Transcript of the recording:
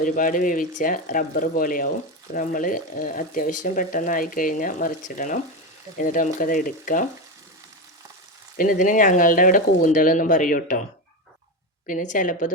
ഒരുപാട് വേവിച്ച റബ്ബർ പോലെയാവും. അപ്പോൾ നമ്മൾ അത്യാവശ്യം പെട്ടെന്നായി കഴിഞ്ഞാൽ മറിച്ചിടണം. എന്നിട്ട് നമുക്കത് എടുക്കാം. പിന്നെ ഇതിന് ഞങ്ങളുടെ ഇവിടെ കൂന്തളെന്നും പറയും കേട്ടോ. പിന്നെ ചിലപ്പോൾ ഇത്.